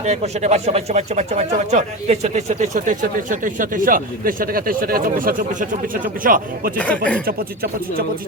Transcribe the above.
2100 টাকা, 2200, 2200, 2200, 2200, 2200, 2200, 2300, 2300, 2300, 2300, 2300, 2300, 2300 টাকা, 2300 টাকা, 2400, 2400, 2400, 2400, 2500, 2500, 2500, 2500, 25।